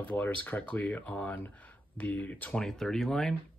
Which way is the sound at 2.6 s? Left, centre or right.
Centre.